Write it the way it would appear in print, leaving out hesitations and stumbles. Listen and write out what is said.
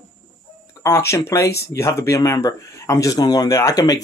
auction place. You have to be a member. I'm just going to go in there. I can make